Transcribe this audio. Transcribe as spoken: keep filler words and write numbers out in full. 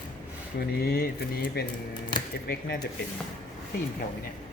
ตัวนี้ตัวนี้เป็น FX น่าจะเป็นที่ Intel ไหมเนี่ย